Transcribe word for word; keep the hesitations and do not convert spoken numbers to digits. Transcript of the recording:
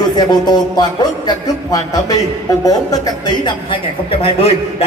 Xe mô tô toàn quốc tranh cúp Hoàng Thảo My mùng bốn Tết Canh Tý năm hai nghìn không trăm hai mươi.